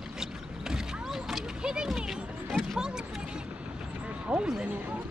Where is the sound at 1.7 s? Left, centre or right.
Centre.